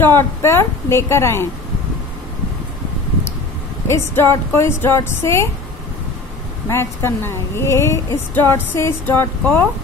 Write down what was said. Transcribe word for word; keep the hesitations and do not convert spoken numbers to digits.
Dot पर लेकर आए। इस डॉट को इस डॉट से मैच करना है, ये इस डॉट से इस डॉट को।